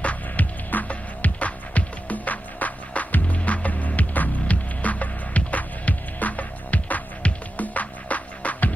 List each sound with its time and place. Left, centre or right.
0.0 s music: left